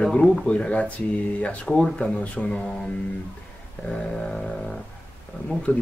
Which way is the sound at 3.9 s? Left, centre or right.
Centre.